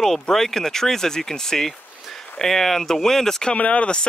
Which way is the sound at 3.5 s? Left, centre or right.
Left.